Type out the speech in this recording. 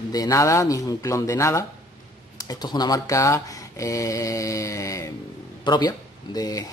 nada, ni es un clon de nada. Esto es una marca propia de